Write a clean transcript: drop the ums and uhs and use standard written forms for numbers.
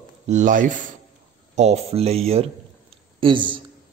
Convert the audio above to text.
Life of layer is.